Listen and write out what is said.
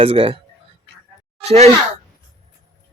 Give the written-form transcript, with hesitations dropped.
আজকে। সেই।